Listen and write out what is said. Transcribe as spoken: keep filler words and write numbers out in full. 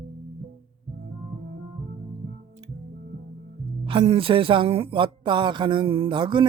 한 세상 왔다 가는 나그네.